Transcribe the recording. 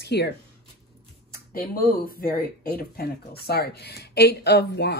Here. They move very, Eight of Pentacles, sorry. Eight of Wands.